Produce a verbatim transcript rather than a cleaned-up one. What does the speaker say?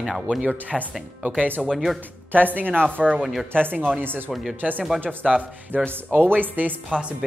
Now, when you're testing, okay? So when you're testing an offer, when you're testing audiences, when you're testing a bunch of stuff, there's always this possibility.